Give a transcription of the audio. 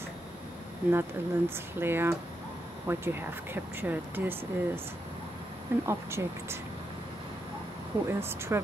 Not a lens flare. What you have captured, this is an object who is traveling.